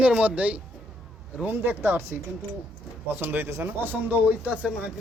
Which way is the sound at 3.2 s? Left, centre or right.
Right.